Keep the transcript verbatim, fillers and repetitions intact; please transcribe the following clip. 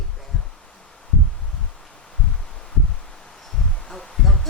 แล้ว เอาเอา